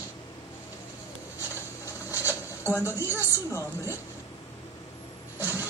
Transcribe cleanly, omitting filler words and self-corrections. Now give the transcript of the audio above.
Cuando diga su nombre.